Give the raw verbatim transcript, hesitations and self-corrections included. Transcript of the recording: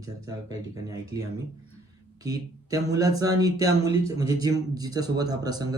चर्चा काही ठिकाणी ऐकली आम्ही की त्या मुलाचा आणि त्या मुलीचं, म्हणजे जी जिच्यासोबत हा प्रसंग.